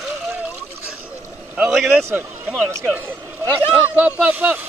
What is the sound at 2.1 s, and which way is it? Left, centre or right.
Speech, right.